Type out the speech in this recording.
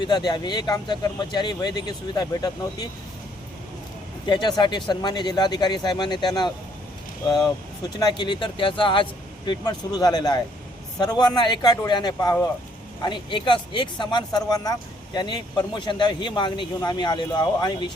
सुविधा द्यावी. एक आमचा कर्मचारी वैद्यकीय सुविधा भेटत नव्हती, त्याच्यासाठी सन्मान्य जिल्हाधिकारी साहेबांनी त्यांना सूचना केली, तर त्याचा आज ट्रीटमेंट सुरू झालेला आहे. सर्वांना एका डोळ्याने पाहावं आणि एक समान सर्वांना त्यांनी प्रमोशन द्यावे, ही मागणी घेऊन आम्ही आलेलो आहोत आणि विशेष.